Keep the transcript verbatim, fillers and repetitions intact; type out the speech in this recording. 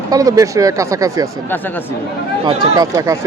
তাহলে তো বেশ আহ, কাছাকাছি আছেন। কাছাকাছি। আচ্ছা, কাছাকাছি।